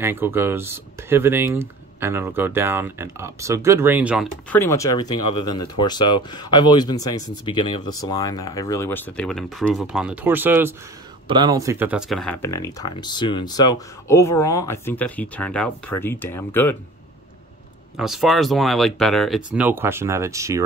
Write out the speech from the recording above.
Ankle goes pivoting, and it'll go down and up. So good range on pretty much everything other than the torso. I've always been saying since the beginning of this line that I really wish that they would improve upon the torsos, but I don't think that that's going to happen anytime soon. So overall, I think that he turned out pretty damn good. Now, as far as the one I like better, it's no question that it's She-Ra.